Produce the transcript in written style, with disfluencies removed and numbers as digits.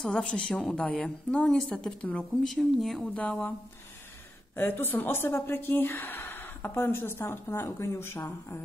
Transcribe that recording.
Co zawsze się udaje. No niestety w tym roku mi się nie udała. Tu są ostre papryki, a potem jeszcze dostałam od pana Eugeniusza.